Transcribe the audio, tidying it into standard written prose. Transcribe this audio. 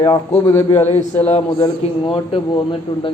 യാക്കൂബ് നബി അലൈഹിസ്സലാം മുതൽക്ക് ഇങ്ങോട്ട് പോന്നിട്ടുണ്ടെങ്കിൽ.